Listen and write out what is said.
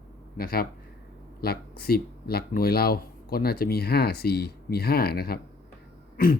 นะครับ หลัก 10 หลักหน่วยเราก็น่าจะมี 5 4 มี 5 นะครับ